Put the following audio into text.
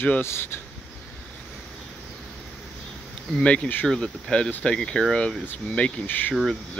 Just making sure that the pet is taken care of. It's making sure